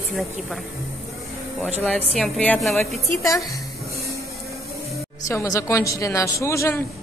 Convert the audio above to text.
На Кипр. Вот, желаю всем приятного аппетита. Все, мы закончили наш ужин.